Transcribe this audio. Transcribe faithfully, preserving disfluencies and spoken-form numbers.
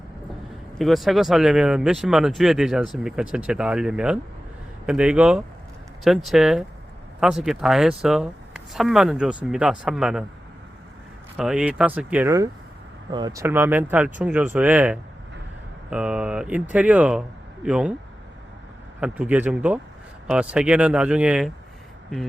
이거 새 거 살려면 몇십만 원 줘야 되지 않습니까? 전체 다 하려면. 근데 이거 전체 다섯 개 다 해서 삼만 원 줬습니다. 삼만 원. 어, 이 다섯 개를 어, 철마 멘탈 충전소에 어, 인테리어용 한 두 개 정도, 어, 세 개는 나중에.